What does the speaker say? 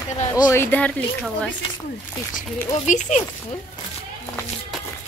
ओ इधर लिखा हुआ है पिछड़ी OBC school.